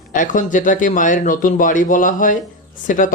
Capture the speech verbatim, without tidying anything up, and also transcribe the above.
এখন যেটাকে মায়ের নতুন বাড়ি বলা হয়, সেটা।